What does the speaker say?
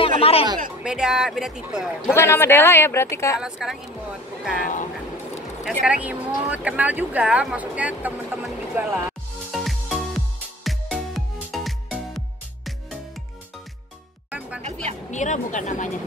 Yang kemarin. Beda tipe. Bukan nama Dela ya berarti, Kak? Kalau sekarang Imut, bukan. Yang sekarang Imut, kenal juga, maksudnya temen-temen juga lah. Bukan Elvia. Mira bukan namanya.